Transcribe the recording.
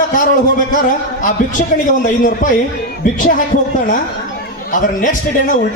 Car ಒಳಗೆ ಹೋಗ್ಬೇಕಾರ ಆ ಭಿಕ್ಷುಕನಿಗೆ ಒಂದು 500 ರೂಪಾಯಿ ಭಿಕ್ಷೆ ಹಾಕಿ ಹೋಗ್ತಾನ. ಅದ್ರ ನೆಕ್ಸ್ಟ್ ಡೇನ ಉಲ್ಟಾ.